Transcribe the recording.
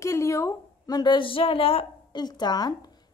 ال U منرجع لها ال tan.